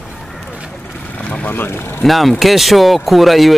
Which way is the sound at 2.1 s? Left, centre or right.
Centre.